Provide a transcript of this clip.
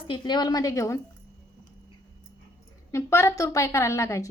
लेवलमध्ये घेऊन आणि परत तुरपाई करायला लागायची.